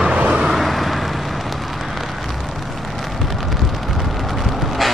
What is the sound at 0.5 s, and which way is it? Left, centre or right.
Vehicle, centre.